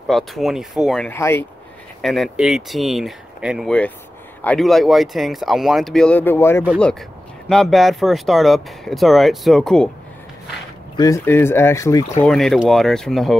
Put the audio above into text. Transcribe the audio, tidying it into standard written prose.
About 24 in height, and then 18 in width. I do like white tanks. I want it to be a little bit wider, but look, not bad for a startup. It's all right, so cool. This is actually chlorinated water. It's from the hose.